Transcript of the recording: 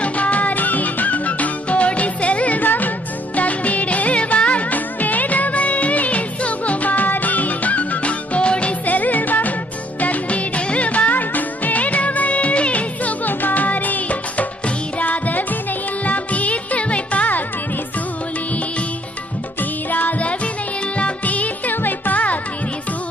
மாறி கோடி செல்வம் தந்திடுவாள் வேதவல்லி சுகுமாரி. கோடி செல்வம் தந்திடுவாள் வேதவல்லி சுகுமாரி. தீராத வினையெல்லாம் தீர்த்து வைப்பா திரிசூலி. தீராத வினையெல்லாம் தீர்த்து வைப்பா திரிசூலி.